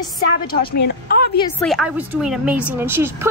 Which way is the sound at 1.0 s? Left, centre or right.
Left.